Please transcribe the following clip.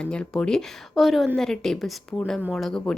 മഞ്ഞൾപ്പൊടി, ഒരു 1.5 table spoon മുളക് പൊടി.